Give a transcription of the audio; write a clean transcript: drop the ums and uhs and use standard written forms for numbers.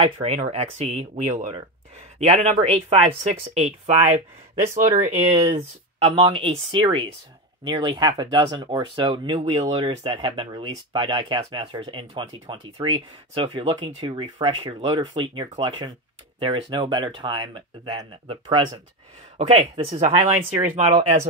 Drivetrain, or XE, wheel loader. The item number 85685. This loader is among a series, nearly half a dozen or so, new wheel loaders that have been released by Diecast Masters in 2023. So if you're looking to refresh your loader fleet in your collection, there is no better time than the present. Okay, this is a Highline series model as